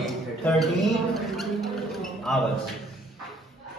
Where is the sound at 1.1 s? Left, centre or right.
Centre.